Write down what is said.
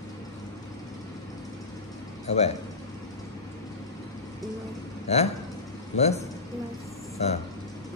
Apa? Ha? Mas? Ha.